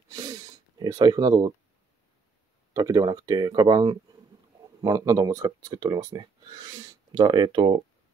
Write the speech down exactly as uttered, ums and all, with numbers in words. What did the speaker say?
えー、財布などだけではなくて、カバンなども使っ作っておりますね。だ、えっと、